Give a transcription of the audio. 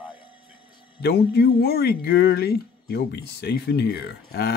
Don't you worry, girlie. You'll be safe in here.